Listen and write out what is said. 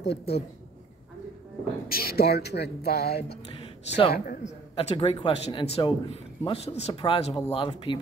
With the Star Trek vibe? So that's a great question. And so much to the surprise of a lot of people,